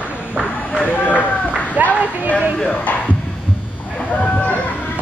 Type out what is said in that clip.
That was easy.